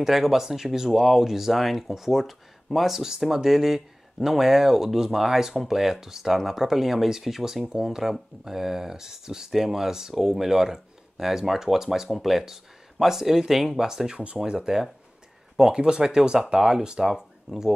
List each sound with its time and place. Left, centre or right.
0.0 s speech: centre; by 14.7 s right
15.7 s speech: centre